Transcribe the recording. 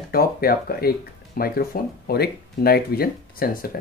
Top पे आपका एक माइक्रोफोन और एक night vision sensor है।